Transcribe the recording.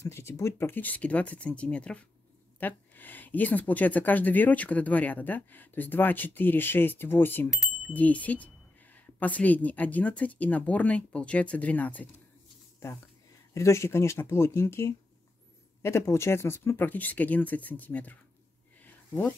Смотрите, будет практически 20 сантиметров. Так. И здесь у нас получается каждый веерочек это 2 ряда, да? То есть 2, 4, 6, 8, 10. Последний 11 и наборный получается 12. Так. Рядочки, конечно, плотненькие. Это получается у нас, ну, практически 11 сантиметров. Вот.